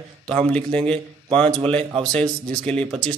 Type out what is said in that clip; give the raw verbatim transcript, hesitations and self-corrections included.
तो हम लिख देंगे पाँच वलय अवशेष जिसके लिए पच्चीस।